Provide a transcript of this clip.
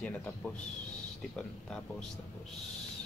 Yan na tapos. Di pa tapos. Tapos.